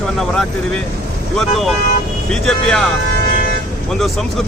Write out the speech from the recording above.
ಹೊರಹಾಕ್ತಿದ್ದೀವಿ. ಇವತ್ತು ಬಿಜೆಪಿಯ ಒಂದು ಸಂಸ್ಕೃತಿ.